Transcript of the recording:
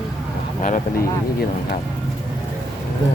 ขายลอตเตอรี่นี่พี่น้องครับ